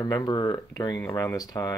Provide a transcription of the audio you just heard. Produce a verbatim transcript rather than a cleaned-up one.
Remember during around this time.